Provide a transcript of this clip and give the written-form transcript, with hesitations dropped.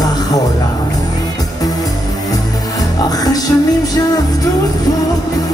העולם. אחרי שנים של עבדות פה.